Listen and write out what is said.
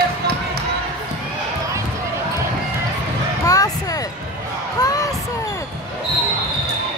Pass it! Pass it!